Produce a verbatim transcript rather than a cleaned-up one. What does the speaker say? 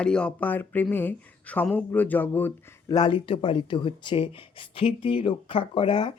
অপার প্রেমে সমগ্র জগৎ লালিত পালিত হচ্ছে। স্থিতি রক্ষা করা।